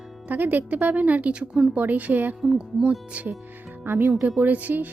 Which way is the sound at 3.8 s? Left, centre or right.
Right.